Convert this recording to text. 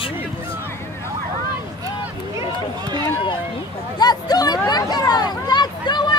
Let's do it, Pickering! Let's do